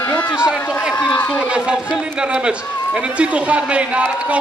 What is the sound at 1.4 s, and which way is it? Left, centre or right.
A man's voice, centre.